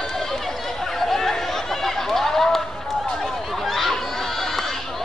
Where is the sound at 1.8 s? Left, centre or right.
Centre.